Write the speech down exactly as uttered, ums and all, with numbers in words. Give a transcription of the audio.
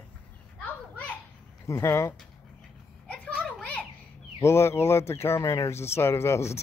That was a whip. No. It's called a whip. We'll let, we'll let the commenters decide if that was a